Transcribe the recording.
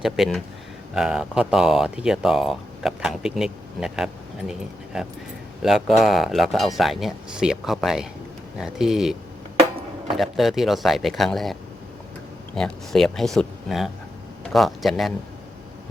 จะเป็น ข้อต่อที่จะต่อกับถังปิกนิกนะครับ อันนี้นะครับ แล้วก็เราก็เอาสายเนี่ยเสียบเข้าไปนะที่ อะแดปเตอร์ที่เราใส่ไปครั้งแรก เนี่ยเสียบให้สุดนะ ก็จะแน่น